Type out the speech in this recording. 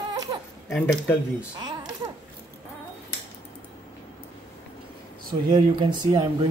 and ductal views. So here you can see I am doing